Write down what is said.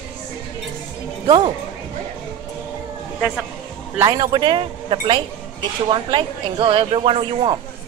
Go. There's a line over there, the plate. Get you one plate and go everyone who you want.